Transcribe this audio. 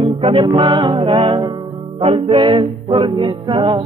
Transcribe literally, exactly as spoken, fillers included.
Nunca me amara, tal vez por mi.